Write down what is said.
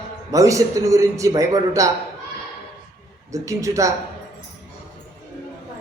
భవిష్యత్తుని గురించి భయపడుట, దుఃఖించుట.